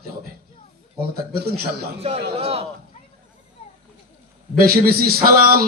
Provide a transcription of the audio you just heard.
হবে, মনে থাকবে তো ইনশাআল্লাহ? বেশি বেশি সালাম।